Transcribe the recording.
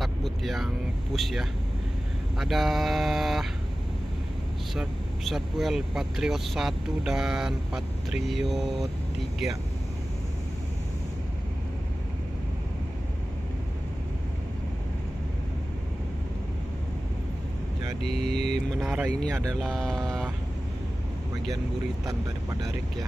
Tugboat yang push ya. Ada Surfwell Patriot 1 dan Patriot 3. Jadi menara ini adalah bagian buritan daripada rig ya.